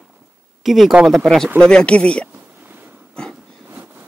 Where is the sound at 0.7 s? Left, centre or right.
Centre.